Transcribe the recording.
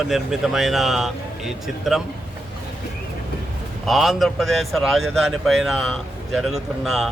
నిర్మితమైన ఈ చిత్రం ఆంధ్రప్రదేశ్ రాజధాని పైన జరుగుతున్న.